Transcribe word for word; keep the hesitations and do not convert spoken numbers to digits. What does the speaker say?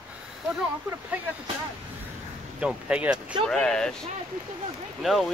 Well, no, I'm gonna peg it at the trash. Don't peg it at the Don't peg it at the trash. trash. We still gonna break it. No, we.